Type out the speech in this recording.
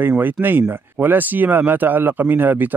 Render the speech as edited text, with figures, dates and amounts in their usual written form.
2002، ولا سيما ما تعلق منها.